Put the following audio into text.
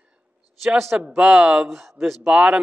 Just above this bottom